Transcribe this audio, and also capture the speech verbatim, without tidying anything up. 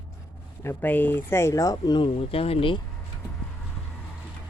เอาไปใส่ลอบหนูเจ้าหันดิ